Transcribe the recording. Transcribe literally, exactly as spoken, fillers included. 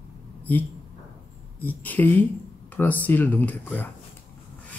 이, 이케이 플러스 일을 넣으면 될 거야.